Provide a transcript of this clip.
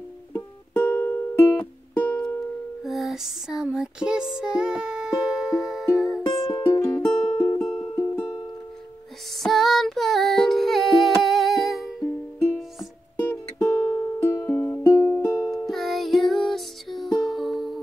The summer kisses, the sunburned hands I used to hold.